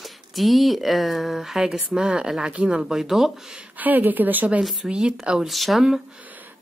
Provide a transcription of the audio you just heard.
دي حاجة اسمها العجينة البيضاء، حاجة كده شبه السويت أو الشمع.